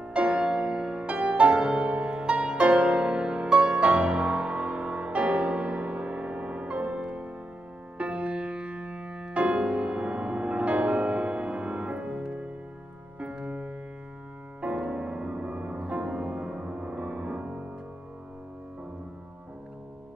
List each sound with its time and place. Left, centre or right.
0.0 s music: centre